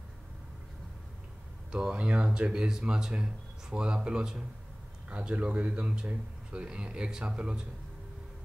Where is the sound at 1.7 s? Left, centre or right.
Centre.